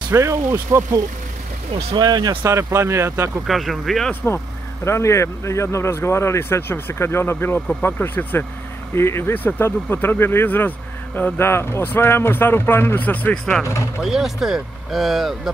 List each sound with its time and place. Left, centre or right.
0.1 s speech: right
2.0 s speech: right
2.4 s speech: right
3.4 s speech: centre
4.1 s speech: left
4.8 s speech: left; by 13.7 s centre
14.0 s speech: centre